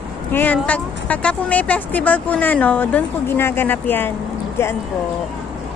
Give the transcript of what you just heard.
Ngayon, pagka po may festival po na, no, doon po ginaganap yan. Diyan po.